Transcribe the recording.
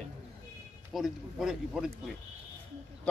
ফরিদপুরে।